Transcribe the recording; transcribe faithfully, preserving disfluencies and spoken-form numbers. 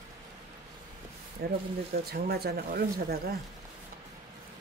여러분들도 장마 전에 얼른 사다가.